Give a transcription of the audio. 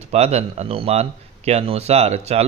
उत्पादन अनुमान के अनुसार चालू।